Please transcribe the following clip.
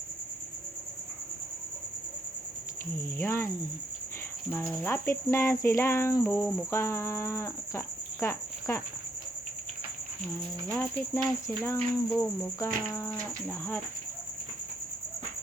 Yan. Malapit na silang bumuka. Ka, ka, ka. Malapit na silang bumuka lahat.